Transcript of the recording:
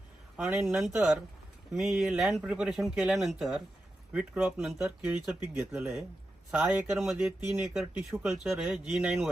आणि नंतर मी land preparation केल्यानंतर वीट क्रॉप नंतर केळीचं पीक घेतलेलं आहे. 6 एकरमध्ये 3 acre tissue culture आहे, G9.